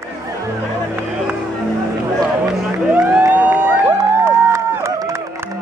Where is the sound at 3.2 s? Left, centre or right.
Right.